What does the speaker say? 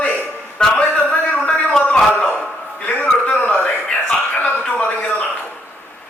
നമ്മളിത് എന്തെങ്കിലും ഉണ്ടെങ്കിൽ മാത്രം ആളുണ്ടാവും, ഇല്ലെങ്കിൽ ഒരുത്തനുണ്ടാവില്ല. സകല കുറ്റവും പറഞ്ഞിങ്ങനെ നടക്കും.